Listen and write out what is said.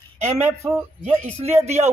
MF ये इसलिए दिया।